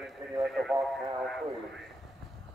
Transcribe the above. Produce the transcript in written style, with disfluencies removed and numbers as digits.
Continue at the walk now, please.